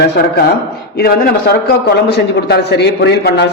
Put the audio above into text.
சொரக்காய். இது வந்து நம்ம சொரக்காய் குழம்பு செஞ்சு கொடுத்தாலும் சரி, பொரியல் பண்ணாலும்.